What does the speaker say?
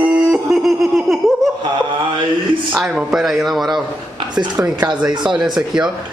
Ai, irmão, pera aí, na moral. Vocês que estão em casa aí, só olhando isso aqui, ó.